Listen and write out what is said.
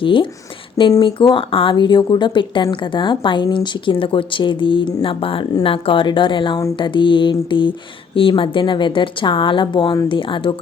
నేను మీకు ఆ వీడియో కూడా పెట్టాను కదా, పైనుంచి కిందకు వచ్చేది, నా కారిడార్ ఎలా ఉంటుంది ఏంటి. ఈ మధ్యన వెదర్ చాలా బాగుంది, అదొక.